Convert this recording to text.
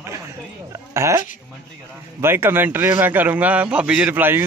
है भाई, कमेंट्री मैं करूंगा, भाभी जी रिप्लाई।